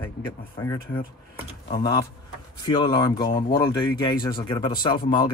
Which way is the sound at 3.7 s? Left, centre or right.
Centre.